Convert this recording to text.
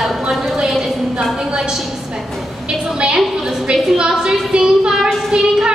That Wonderland is nothing like she expected. It's a land full of racing lobsters, singing flowers, painting